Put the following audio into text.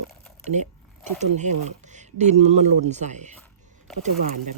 อันนี้ที่ต้นแห้งดินมันหล่นใส่ ก็จะหว่านแบบ